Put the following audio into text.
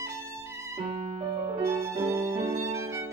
(no speech)